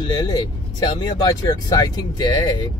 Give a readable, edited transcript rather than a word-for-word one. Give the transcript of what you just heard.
Lily, tell me about your exciting day.